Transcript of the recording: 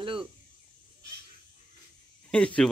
Hello.